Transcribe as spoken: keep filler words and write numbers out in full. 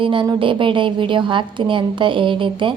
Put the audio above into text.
ನಾನು day by day video ಹಾಕ್ತೀನಿ ಅಂತ ಹೇಳಿದ್ದೆ.